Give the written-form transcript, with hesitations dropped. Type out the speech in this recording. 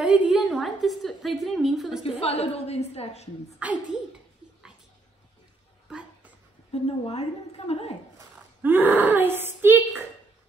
They didn't want this to, they didn't mean for this to But you followed all the instructions. I did. But no, why didn't it come right? My stick.